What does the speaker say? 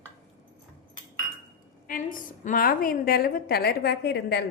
Friends, மாவு இந்த அளவு தளர்வாக இருந்தால்.